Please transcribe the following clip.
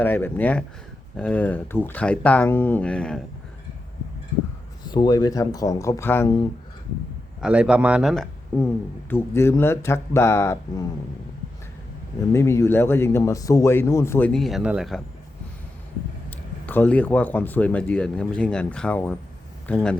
อะไรแบบเนี้ย ถูกถ่ายตังค์ ซวยไปทำของเขาพัง อะไรประมาณนั้นอ่ะ ถูกยืมแล้วชักดาบ เงินไม่มีอยู่แล้วก็ยังจะมาซวยนู่นซวยนี่อันนั่นแหละครับ เขาเรียกว่าความซวยมาเยือนครับไม่ใช่งานเข้าครับถ้างาน